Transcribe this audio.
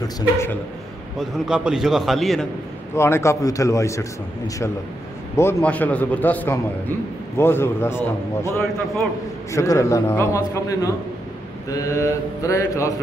سٹسن انشاءاللہ۔ اور ہن کپ والی جگہ خالی ہے نا، تو آنے کپ بھی اتھے لوائی سٹساں انشاءاللہ۔ بہت ماشاءاللہ زبردست کم ہویا جی۔ بہت زبردست کم، ماشاءاللہ۔ شکر اللہ نا۔ کم از کم نہیں نا، تے 3 لاکھ۔